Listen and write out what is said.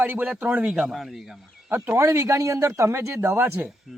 વાડી બોલ્યા 3 વીઘામાં. 3 વીઘામાં. આ 3 વીઘાની અંદર તમે જે દવા છે.